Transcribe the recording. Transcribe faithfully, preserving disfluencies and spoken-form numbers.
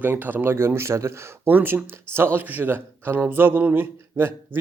Organik tarımda görmüşlerdir. Onun için sağ alt köşede kanalımıza abone olmayı ve